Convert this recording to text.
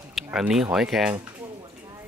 อันนี้หอยแครง